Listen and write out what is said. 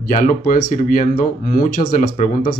Ya lo puedes ir viendo, muchas de las preguntas.